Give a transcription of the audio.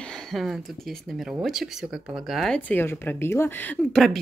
Тут есть номерочек, все как полагается. Я уже пробила.